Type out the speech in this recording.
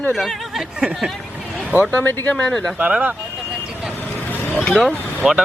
ഓട്ടോമാറ്റിക്കാ മാനുവലാ? പറടാ. എന്തോ?